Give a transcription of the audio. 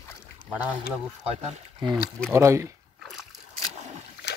বাটা মাছগুলো খুব শয়তান। ওরা।